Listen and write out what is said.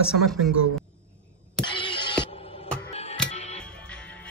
السمك من جوه.